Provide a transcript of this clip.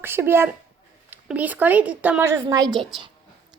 Siebie blisko Lidl, to może znajdziecie.